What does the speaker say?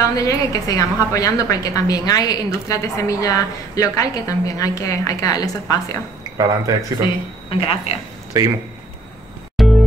Donde llegue, que sigamos apoyando, porque también hay industrias de semilla local que también hay que darle su espacio. Para adelante, éxito. Sí, gracias. Seguimos.